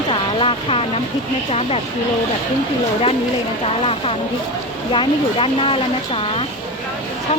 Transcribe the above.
จ๋าราคาน้ำพริกนะจ๊ะแบบกิโลแบบครึ่งกิโลด้านนี้เลยนะจ๊ะราคาน้ำพริกย้ายมาอยู่ด้านหน้าแล้วนะจ๊ะ ช่อง